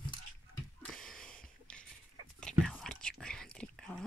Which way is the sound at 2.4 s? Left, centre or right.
Centre.